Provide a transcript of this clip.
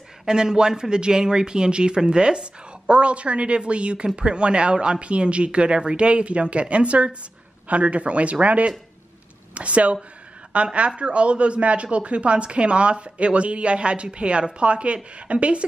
And then one from the January PNG from this. Or alternatively, you can print one out on PNGGood every day if you don't get inserts. 100 different ways around it. So after all of those magical coupons came off, it was 80 I had to pay out of pocket. And basically